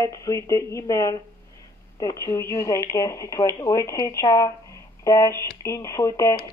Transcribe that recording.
With the email that you use, I guess it was OHCHR-infodesk.